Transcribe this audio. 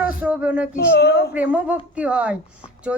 শ্রবণে কৃষ্ণ প্রেম ভক্তি হয়।